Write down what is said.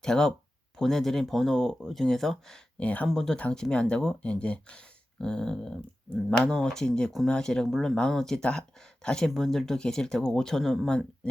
제가 보내드린 번호 중에서 예, 한 분도 당첨이 안 되고 예, 이제 10,000원어치 이제 구매하시라고, 물론 10,000원어치 다 사신 분들도 계실 테고 5,000원만.